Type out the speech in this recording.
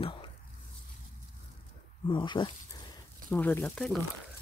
No. Może dlatego.